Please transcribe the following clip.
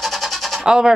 All of our